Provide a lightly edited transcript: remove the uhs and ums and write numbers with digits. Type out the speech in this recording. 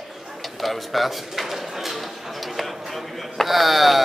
You thought it was a pass?